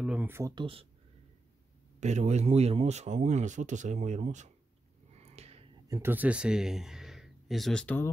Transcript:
En fotos, pero es muy hermoso, aún en las fotos se ve muy hermoso. Entonces, eso es todo.